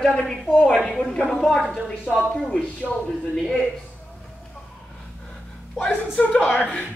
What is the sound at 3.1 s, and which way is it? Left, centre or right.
Speech, centre.